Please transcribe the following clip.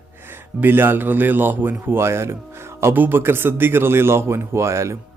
ബിലാൽ റളിയല്ലാഹു അൻഹു ആയാലും അബൂബക്കർ സിദ്ദീഖ് റളിയല്ലാഹു അൻഹു ആയാലും.